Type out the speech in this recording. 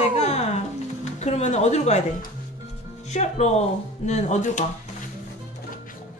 내가 그러면 어디로 가야 돼? 셔틀는 어디로 가?